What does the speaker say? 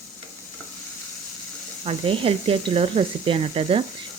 വളരെ ഹെൽത്തി ആയിട്ടുള്ള ഒരു റെസിപ്പിയാണ് കേട്ടോ ഇത്.